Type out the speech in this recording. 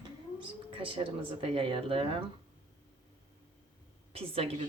Şimdi kaşarımızı da yayalım. Pizza gibi.